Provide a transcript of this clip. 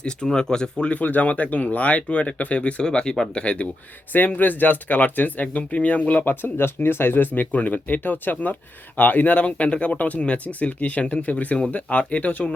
Stone work আছে, fully full জামাতে একদম লাইট ওয়েট একটা ফেব্রিক্স হবে। বাকি পার্ট দেখাই দিব। Same dress, just colour change, একদম প্রিমিয়ামগুলো পাচ্ছেন, জাস্ট নিয়ে size wise make করে নেবেন। এটা হচ্ছে আপনার ইনার এবং প্যান্টের কাপড়টা পাচ্ছেন ম্যাচিং সিল্কি শ্যান্টেন ফেব্রিক্সের মধ্যে। আর এটা হচ্ছে।